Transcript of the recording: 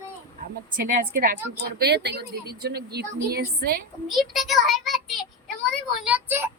আমার ছেলে আজকে রাখি পরবে, তাই ওর দিদির জন্য গিফট নিয়ে এসেছে। গিফট দেখে ভয় পাচ্ছে, এর মধ্যে মনে হচ্ছে।